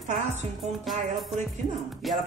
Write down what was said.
Fácil encontrar ela por aqui não. E ela